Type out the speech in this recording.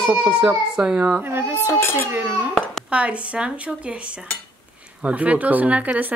Sofrası yaptın sen ya. Evet, ben çok seviyorum. Paris'em çok yaşa. Afiyet Hadi bakalım. olsun arkadaşlar.